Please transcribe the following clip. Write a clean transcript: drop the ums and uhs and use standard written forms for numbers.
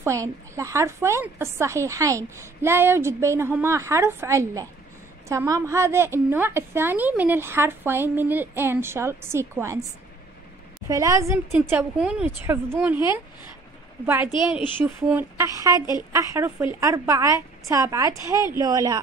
الحرفين الصحيحين، لا يوجد بينهما حرف علة. تمام، هذا النوع الثاني من الحرفين من ال initial sequence. فلازم تنتبهون وتحفظونهن، وبعدين تشوفون أحد الأحرف الأربعة تابعتها لو لا.